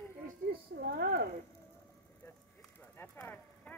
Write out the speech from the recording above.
He's just slow. Just slow. Now turn.